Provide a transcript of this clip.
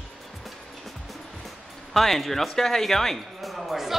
Hi Andrew and Oscar, how are you going? Hello, how are you?